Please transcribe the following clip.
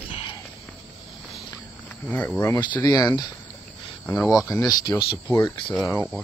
All right, we're almost to the end. I'm gonna walk on this steel support so I don't walk.